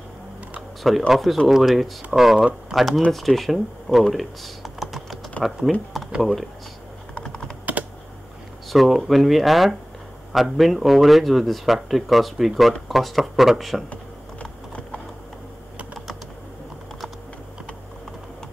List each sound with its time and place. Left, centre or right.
0.6 s speech: centre
7.7 s typing: right
8.6 s speech: centre